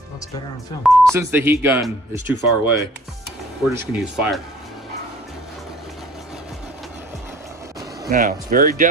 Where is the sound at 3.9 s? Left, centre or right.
Centre.